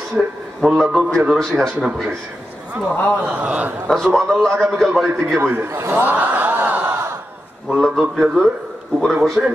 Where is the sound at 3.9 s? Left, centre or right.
Centre.